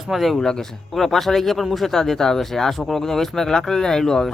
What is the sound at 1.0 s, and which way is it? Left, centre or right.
Speech, centre.